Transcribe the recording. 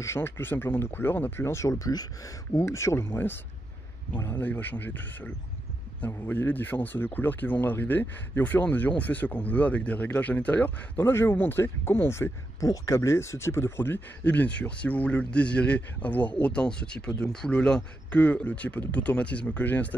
Je change tout simplement de couleur en appuyant sur le plus ou sur le moins. Voilà, là il va changer tout seul. Vous voyez les différences de couleurs qui vont arriver et au fur et à mesure on fait ce qu'on veut avec des réglages à l'intérieur. Donc là je vais vous montrer comment on fait pour câbler ce type de produit. Et bien sûr, si vous le désirez avoir autant ce type d'ampoule là que le type d'automatisme que j'ai installé.